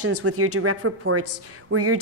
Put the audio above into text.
With your direct reports where you're